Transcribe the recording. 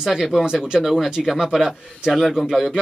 Después vamos escuchando algunas chicas más para charlar con Claudio.